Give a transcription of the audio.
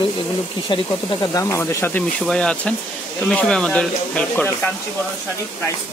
এগুলো কি শাড়ি, কত টাকা দাম? আমাদের সাথে মিশু ভাই আছেন, তো মিশু ভাই আমাদের হেল্প করবে। কাঞ্চিভরম শাড়ি প্রাইস।